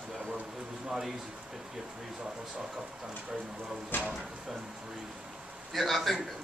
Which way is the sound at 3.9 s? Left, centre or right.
Left.